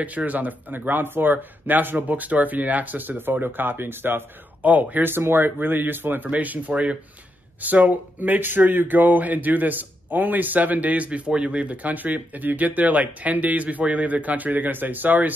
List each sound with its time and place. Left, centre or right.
0.0 s speech: right
4.6 s speech: right
5.0 s speech: right